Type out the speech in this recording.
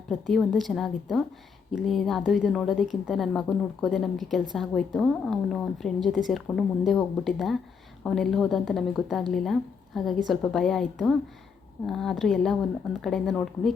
ಪ್ರತಿಯೊಂದು ಚೆನ್ನಾಗಿತ್ತು. ಇಲ್ಲಿ ಅದು ಇದು ನೋಡೋದಕ್ಕಿಂತ ನನ್ನ ಮಗನ ಹುಡ್ಕೋದೇ ನಮಗೆ ಕೆಲಸ ಆಗೋಯ್ತು. ಅವನು ಅವನ ಫ್ರೆಂಡ್ ಜೊತೆ ಸೇರಿಕೊಂಡು ಮುಂದೆ ಹೋಗ್ಬಿಟ್ಟಿದ್ದ. ಅವನೆಲ್ಲಿ ಹೋದ ಅಂತ ನಮಗೆ ಗೊತ್ತಾಗಲಿಲ್ಲ. ಹಾಗಾಗಿ ಸ್ವಲ್ಪ ಭಯ ಆಯಿತು. ಆದರೂ ಎಲ್ಲ ಒಂದು ಒಂದು ಕಡೆಯಿಂದ ನೋಡ್ಕೊಂಡು.